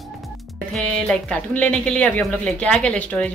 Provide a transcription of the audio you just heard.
थे like cartoon लेने के लिए, अभी हम लोग लेके आ गए स्टोरेज।